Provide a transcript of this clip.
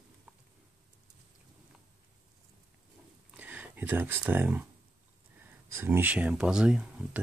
Итак, ставим, совмещаем пазы. Вот.